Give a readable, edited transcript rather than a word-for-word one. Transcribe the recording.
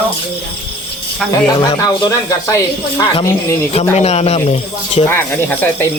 เดี๋ยวนะครับ เตาตัวนั้นก็ใส่ผ้า ทำ เต็มนี่ ทำไม่นานนะครับนี่เชฟ ข้างอันนี้หาใส่เต็ม